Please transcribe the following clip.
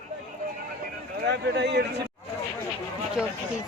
जो कि।